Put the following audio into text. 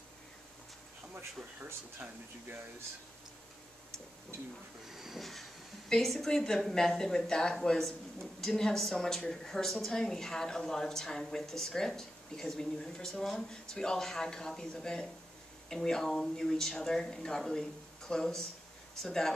How much rehearsal time did you guys do for? Basically, the method with that was we didn't have so much rehearsal time. We had a lot of time with the script because we knew him for so long. So we all had copies of it, and we all knew each other and got really close. So that